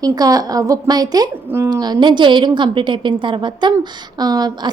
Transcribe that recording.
ఇంకా ఉప్మా అయితే నేను చేయడం కంప్లీట్ అయిపోయిన తర్వాత.